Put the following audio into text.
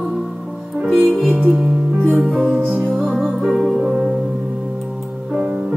比得更久。